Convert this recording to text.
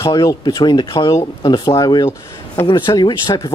Coil, between the coil and the flywheel. I'm going to tell you which type of